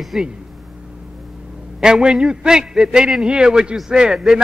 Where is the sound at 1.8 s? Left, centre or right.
Centre.